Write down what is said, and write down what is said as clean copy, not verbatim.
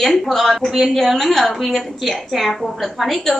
នធ្វើឲ្យពោះវៀនយើងហ្នឹងវាត្រជាក់ចាព្រោះផលិតផលនេះគឺ។